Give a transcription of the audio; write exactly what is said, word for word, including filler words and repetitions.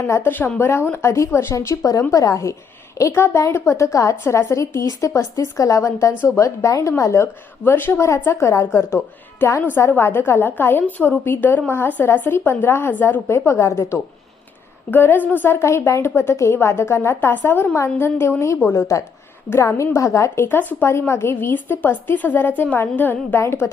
तर शंभराहून अधिक वर्षांची परंपरा आहे. एका बँड पथकात सरासरी तीस ते पस्तीस कलावंतांसोबत बँड मालक वर्षभराचा करार करतो. त्यानुसार वादकाला कायमस्वरूपी दरमहा सरासरी पंधरा हजार रुपये पगार देतो. गरजनुसार काही बँड पथके वादकांना तासावर मानधन देऊनही बोलवतात. ग्रामीण भागात एका सुपारीमागे वीस ते पस्तीस हजाराचे मानधन बँड.